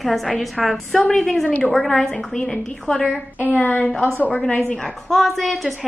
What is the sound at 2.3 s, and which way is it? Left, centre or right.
Speech, left.